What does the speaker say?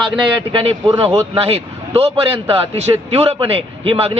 मागण्या या ठिकाणी पूर्ण होत नाहीत तोपर्यंत अतिशय तीव्रपणे ही मागणी.